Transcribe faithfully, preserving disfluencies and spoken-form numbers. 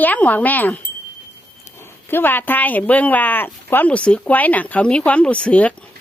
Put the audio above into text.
ยมหมวกแม่ คือว่าทายให้เบิ่งว่าความรู้สึกควายน่ะ เขามีความรู้สึก